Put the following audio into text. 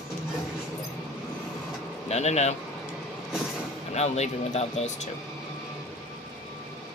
No, no, no. I'm not leaving without those two.